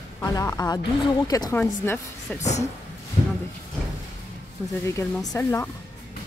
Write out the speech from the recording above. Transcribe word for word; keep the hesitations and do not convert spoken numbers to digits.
Voilà, à douze euros quatre-vingt-dix-neuf, celle-ci. Regardez. Vous avez également celle-là.